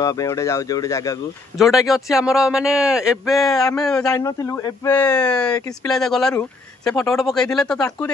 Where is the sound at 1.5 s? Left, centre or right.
Centre.